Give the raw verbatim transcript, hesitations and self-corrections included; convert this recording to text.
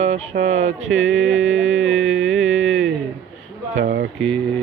আছে, থাকে।